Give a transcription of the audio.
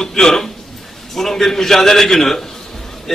Kutluyorum. Bunun bir mücadele günü.